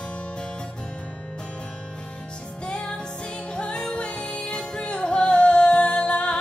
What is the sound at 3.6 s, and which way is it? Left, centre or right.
Music, centre.